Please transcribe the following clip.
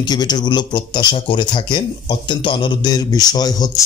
ইনকিউবেটরগুলো প্রত্যাশা করে থাকেন। অত্যন্ত আনন্দের বিষয় হচ্ছে।